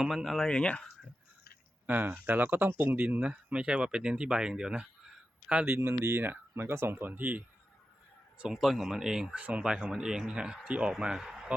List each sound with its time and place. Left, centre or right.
0.0 s speech: centre
0.4 s speech: centre
1.9 s speech: right
5.6 s speech: right
8.4 s speech: centre